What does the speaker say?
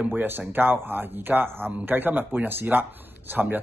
每日成交嚇，而家啊唔計今日半日市啦，尋日。